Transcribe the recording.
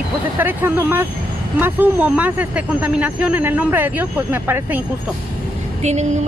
Pues estar echando más humo, más contaminación en el nombre de Dios, pues me parece injusto. ¿Tienen